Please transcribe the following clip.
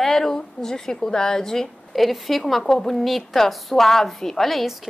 Zero dificuldade. Ele fica uma cor bonita, suave. Olha isso que